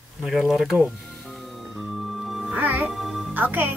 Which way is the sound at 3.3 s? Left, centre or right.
Right.